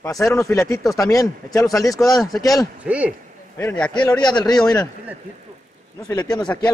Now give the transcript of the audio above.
Para hacer unos filetitos también. Echarlos al disco, ¿verdad, Ezequiel? Sí. Miren, y aquí en la orilla del río, miren. Unos filetitos aquí a